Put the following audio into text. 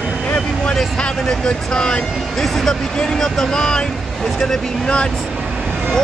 Everyone is having a good time. This is the beginning of the line. It's gonna be nuts.